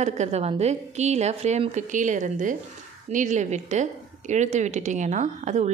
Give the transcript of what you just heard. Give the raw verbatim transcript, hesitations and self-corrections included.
இருக்கிறத வந்து கீழே ஃப்ரேமுக்கு கீழே இருந்து நீடில் விட்டு இழுத்து விட்டுட்டிங்கன்னா அது.